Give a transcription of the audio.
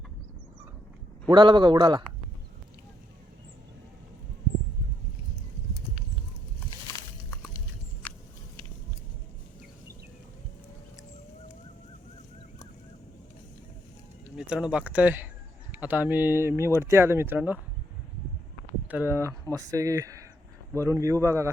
उडाला बघा, उडाला. मित्रांनो, बघताय आता मी वरती आलो मित्रांनो. तर मस्त की वरून व्ह्यू बघा.